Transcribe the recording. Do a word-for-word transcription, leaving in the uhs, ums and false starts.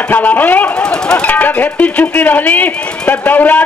था हो। जब हेती चुकी रहली तो दौरा।